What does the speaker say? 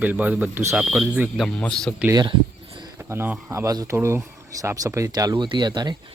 પેલી બાજુ બધું સાફ કરી દીધું, એકદમ મસ્ત ક્લિયર. અને આ બાજુ થોડું સાફ સફાઈ ચાલુ હતી અત્યારે.